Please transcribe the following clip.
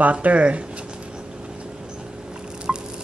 Butter.